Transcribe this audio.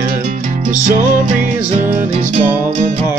For some reason he's fallen hard.